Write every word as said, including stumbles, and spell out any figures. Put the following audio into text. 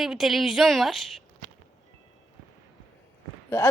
Bir televizyon var. Ve